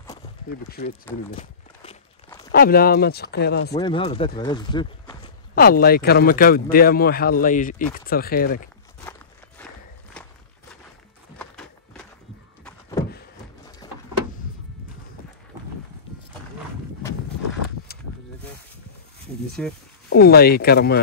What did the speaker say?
يبك شوية تبن. بلا ما تشقي راسك. المهم ها غداك بعدا جبتك. الله يكرمك اودي يا موحى، الله يكثر خيرك. الله يكرمك.